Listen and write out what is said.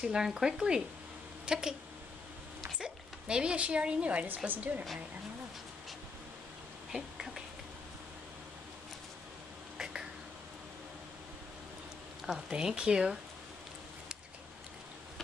She learned quickly. Cupcake. Sit. Maybe she already knew. I just wasn't doing it right. I don't know. Hey, Cupcake. Good girl. Oh, thank you.